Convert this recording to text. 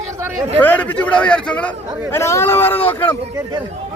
പേടിപ്പിച്ച് ഇവിടെ വിചാരിച്ചു നിങ്ങള്. അതിനാളെ വേറെ നോക്കണം.